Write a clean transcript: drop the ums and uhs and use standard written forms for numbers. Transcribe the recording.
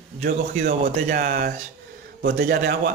Yo he cogido botellas de agua.